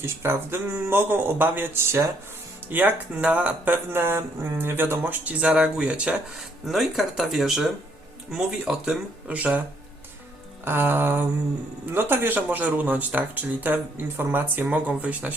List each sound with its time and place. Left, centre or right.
0.0 s speech: right
2.6 s speech: right
3.9 s speech: right
5.4 s speech: centre
10.7 s speech: right